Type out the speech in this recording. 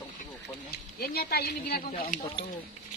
Yan yata yun yung ginagawang Ang bato.